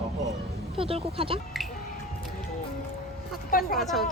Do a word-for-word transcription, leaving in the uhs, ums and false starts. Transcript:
표 들고 가자. 학교가 저기.